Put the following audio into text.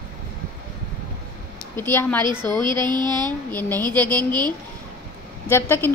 बिटिया हमारी सो ही रही हैं, ये नहीं जगेंगी। जब तक।